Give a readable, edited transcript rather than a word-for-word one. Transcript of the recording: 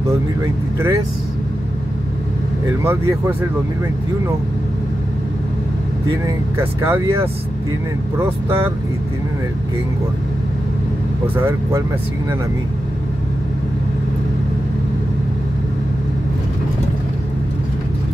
2023. El más viejo es el 2021. Tienen Cascadias, tienen Prostar y tienen el Kenworth. Pues a ver cuál me asignan a mí.